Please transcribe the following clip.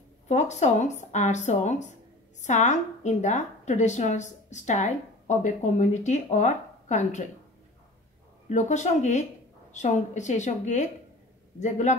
Folk songs are songs sung in the traditional style of a community or country. লোকসঙ্গীত সেই সব গীত যেগুলো।